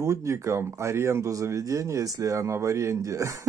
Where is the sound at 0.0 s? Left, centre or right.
Right.